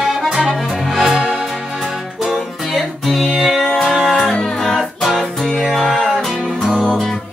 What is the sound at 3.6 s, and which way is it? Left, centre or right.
Music, centre.